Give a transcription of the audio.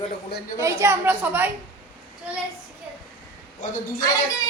এই যে আমরা সবাই চলে এসেছি খেলতে। দুজনে। আরেকজন।